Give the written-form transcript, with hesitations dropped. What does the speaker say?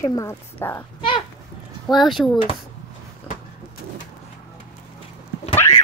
Monster. Wow, shoes.